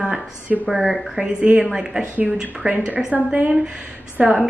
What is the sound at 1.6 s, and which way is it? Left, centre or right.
A woman's voice, centre.